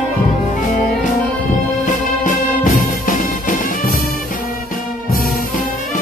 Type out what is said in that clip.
(no speech)